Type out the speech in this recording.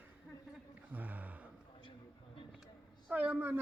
I am an